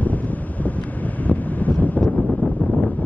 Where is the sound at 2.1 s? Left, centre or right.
Left.